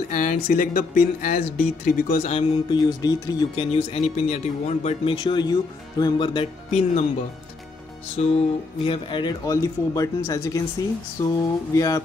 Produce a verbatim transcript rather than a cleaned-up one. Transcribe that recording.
And select the pin as D three because I am going to use D three. You can use any pin that you want, but make sure you remember that pin number. So we have added all the four buttons, as you can see. So we are